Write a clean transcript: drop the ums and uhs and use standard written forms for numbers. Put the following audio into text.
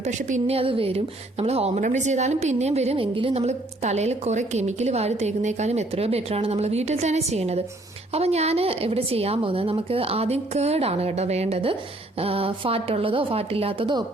പക്ഷെ പിന്നെ അത് വരും. നമ്മൾ ഹോം റെമഡി ചെയ്താലും പിന്നെയും വരും. എങ്കിലും നമ്മൾ തലയിൽ കുറേ കെമിക്കൽ വാരി തേക്കുന്നേക്കാളും എത്രയോ ബെറ്ററാണ് നമ്മൾ വീട്ടിൽ തന്നെ ചെയ്യണത്. അപ്പം ഞാൻ ഇവിടെ ചെയ്യാൻ പോകുന്നത്, നമുക്ക് ആദ്യം കേർഡാണ് കേട്ടോ വേണ്ടത്. ഫാറ്റുള്ളതോ ഫാറ്റില്ലാത്തതോ.